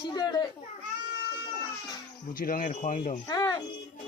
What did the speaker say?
বুচিডংয়ের খোয়াংডং। হ্যাঁ।